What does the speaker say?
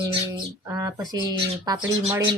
આ પછી પાપડી મળે.